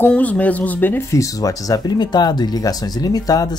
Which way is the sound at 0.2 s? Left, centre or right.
Left.